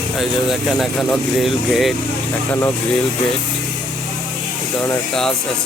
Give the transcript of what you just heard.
এই যে দেখেন, এখনো গ্রিল গেট, এখনো গ্রিল গেট, এই ধরনের কাজ।